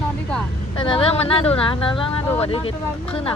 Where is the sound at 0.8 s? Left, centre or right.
Centre.